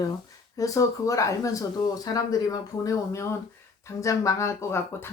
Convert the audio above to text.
그래서 그걸 알면서도 사람들이 막 보내오면 당장 망할 것 같고.